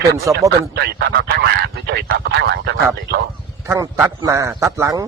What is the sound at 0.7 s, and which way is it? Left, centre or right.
Speech, right.